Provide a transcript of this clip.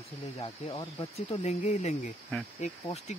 से ले जाके, और बच्चे तो लेंगे ही लेंगे, एक पौष्टिक।